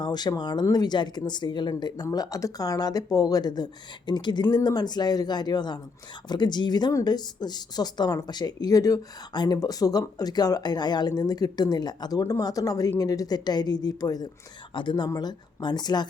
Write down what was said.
ആവശ്യമാണെന്ന് വിചാരിക്കുന്ന സ്ത്രീകളുണ്ട്. നമ്മൾ അത് കാണാതെ പോകരുത്. എനിക്കിതിൽ നിന്ന് മനസ്സിലായ ഒരു കാര്യം അതാണ്. അവർക്ക് ജീവിതമുണ്ട്, സ്വസ്ഥമാണ്. പക്ഷേ ഈ ഒരു സുഖം അവർക്ക് അയാളിൽ നിന്ന് കിട്ടുന്നില്ല. അതുകൊണ്ട് മാത്രമാണ് അവരിങ്ങനെ ഒരു തെറ്റായ രീതിയിൽ പോയത്. അത് നമ്മൾ മനസ്സിലാക്കുക.